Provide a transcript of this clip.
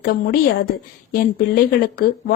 முடியாது. என் பிள்ளைகளுக்கு.